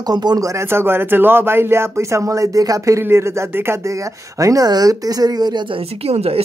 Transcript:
Compound गरेछ गरेछ, ल भाइ ल्या पैसा मलाई देखा, फेरि लिएर जा, देखा देखा, होइन? त्यसरी गरिरहेछ भनेपछि के हुन्छ?